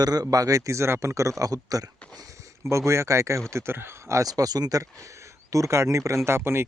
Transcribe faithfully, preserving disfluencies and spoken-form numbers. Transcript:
बागायती जर आपण करत आहोत तर बघूया काय काय होते. तर आजपासून तर तूर काढणीपर्यंत आपण एक.